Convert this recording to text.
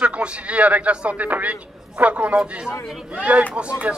Se concilier avec la santé publique, quoi qu'on en dise. Il y a une conciliation.